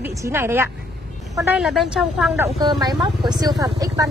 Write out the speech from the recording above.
Vị trí này đây ạ. Còn đây là bên trong khoang động cơ máy móc của siêu phẩm Xpander.